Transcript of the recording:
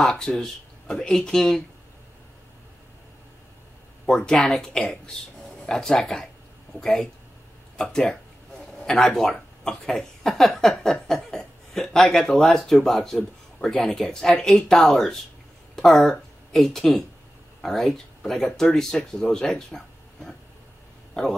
Boxes of 18 organic eggs. That's that guy, okay? Up there. And I bought it, okay? I got the last two boxes of organic eggs at $8 per 18, all right? But I got 36 of those eggs now. That'll